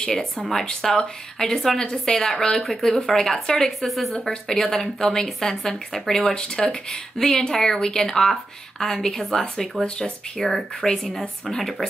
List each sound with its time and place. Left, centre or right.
0.4 s speech: centre
4.3 s speech: centre